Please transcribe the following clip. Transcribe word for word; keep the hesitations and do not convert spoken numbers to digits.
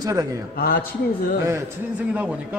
차량이에요. 아, 칠 인승. 네, 칠 인승이다 보니까.